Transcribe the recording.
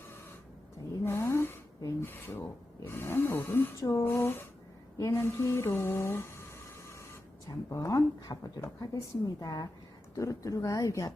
자, 얘는 왼쪽, 얘는 오른쪽, 얘는 뒤로. 자, 한번 가보도록 하겠습니다. 뚜루뚜루가 여기.